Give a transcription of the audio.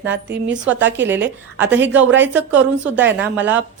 ना ती मी स्वतः केलेले. आता हे गौराईचं करून सुद्धा आहे ना मला.